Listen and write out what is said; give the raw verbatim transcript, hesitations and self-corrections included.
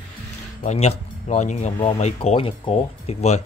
Loa Nhật, loa những dòng loa Mỹ cổ, Nhật cổ tuyệt vời.